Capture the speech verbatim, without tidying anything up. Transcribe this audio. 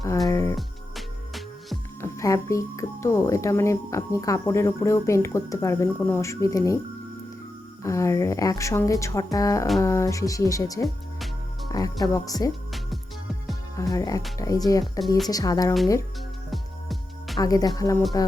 আর fabric তো এটা মানে আপনি কাপড়ের ওপরেও পেন্ট করতে পারবেন, কোনো অসুবিধে নেই। আর একসঙ্গে ছটা শিশি এসেছে একটা বক্সে। আর একটা এই যে একটা দিয়েছে সাদা রঙের, আগে দেখালাম ওটা।